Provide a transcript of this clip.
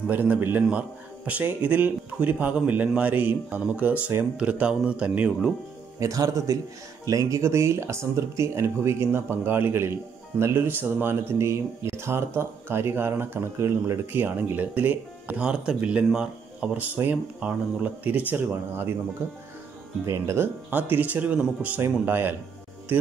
വരുന്ന വില്ലന്മാർ. പക്ഷേ ഇതിൽ ഭൂരിഭാഗം വില്ലന്മാരെയും നമുക്ക് സ്വയം തുരത്താവുന്നത് തന്നെയുള്ളൂ. യഥാർത്ഥത്തിൽ ലൈംഗികതയിൽ അസംതൃപ്തി അനുഭവിക്കുന്ന പങ്കാളികളിൽ നല്ലൊരു ശതമാനത്തിൻ്റെയും യഥാർത്ഥ കാര്യകാരണ കണക്കുകൾ നമ്മൾ എടുക്കുകയാണെങ്കിൽ ഇതിലെ യഥാർത്ഥ വില്ലന്മാർ അവർ സ്വയം ആണെന്നുള്ള തിരിച്ചറിവാണ് ആദ്യം നമുക്ക് വേണ്ടത്. ആ തിരിച്ചറിവ് നമുക്ക് സ്വയം ഉണ്ടായാൽ